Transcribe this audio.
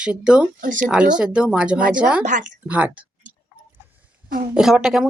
সিদ্ধ, আলু সেদ্ধ, মাছ ভাজা, ভাত। ভাত। এই খাবারটা কেমন?